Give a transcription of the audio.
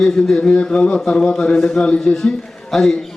చేసింది 8 ఎకరాలు, తర్వాత 2 ఎకరాలు ఇచ్చేసి అది.